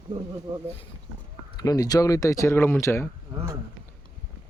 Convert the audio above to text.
ಇಲ್ಲ, ನಿಜವಾಗ್ಲೂ ಇತ್ತ ಈ ಚೇರ್ಗಳ ಮುಂಚೆ? ಹಾಂ.